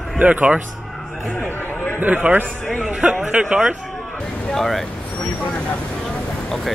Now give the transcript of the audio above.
There are cars. There are cars. There are cars. All right. Okay.